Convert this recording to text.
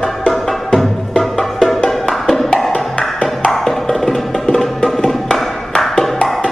(no speech)